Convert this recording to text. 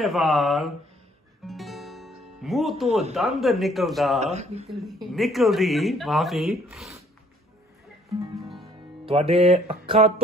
وال، منہ توں دند نکلدی، معافی۔ تہاڈے اکھاں۔